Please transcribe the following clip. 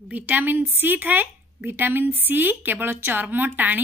Vitamin C ଥାଏ। Vitamin C କେବଳ ଚର୍ମ ଟାଣି।